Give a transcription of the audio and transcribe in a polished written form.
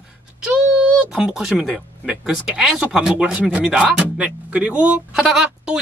쭉 반복하시면 돼요. 네, 그래서 계속 반복을 하시면 됩니다. 네, 그리고 하다가 또.